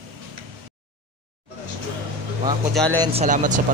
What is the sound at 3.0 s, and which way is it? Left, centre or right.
Speech, centre.